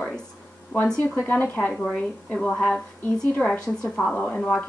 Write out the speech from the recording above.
Once you click on a category, it will have easy directions to follow and walk